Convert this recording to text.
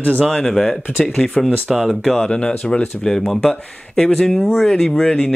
Design of it, particularly from the style of guard. I know it's a relatively early one, but it was in really, really